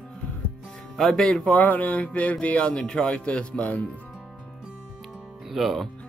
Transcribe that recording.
I paid $450 on the truck this month. So,